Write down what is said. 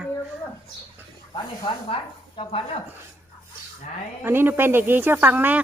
ขวัญนี่ขวัญขวัญเจ้าขวัญแล้ว ไหน วันนี้หนูเป็นเด็กดีเชื่อฟังแม่